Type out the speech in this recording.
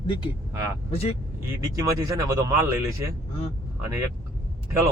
Dicky. હા. પછી? એ ડીકીમાંથી છે ને બધો માલ લઈ લે છે. અને એક ઠેલો.